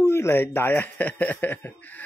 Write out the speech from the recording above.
លែកដៃ។